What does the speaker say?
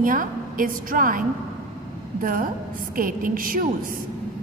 Mia is trying the skating shoes.